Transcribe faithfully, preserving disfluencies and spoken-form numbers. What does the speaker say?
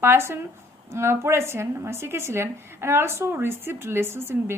Persian পড়েছেন, মানে শিখেছিলেন, and also received lessons in.